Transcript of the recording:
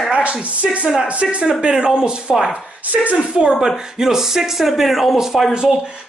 Actually, six and a bit and almost 5. 6 and 4, but you know, 6 and a bit and almost 5 years old.